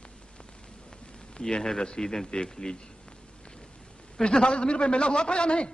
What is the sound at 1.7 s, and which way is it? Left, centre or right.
Speech, left.